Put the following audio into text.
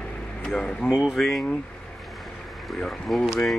We are moving. We are moving.